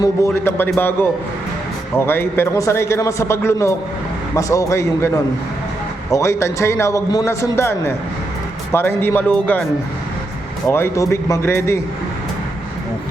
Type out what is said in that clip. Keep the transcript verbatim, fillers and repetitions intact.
Tumubo ulit ng panibago. Okay? Pero kung sanay ka naman sa paglunok, mas okay yung ganun. Okay, tansyahin na, wag muna sundan para hindi malugan. Okay, tubig, mag-ready.